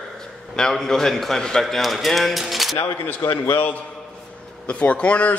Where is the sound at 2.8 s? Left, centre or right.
Left.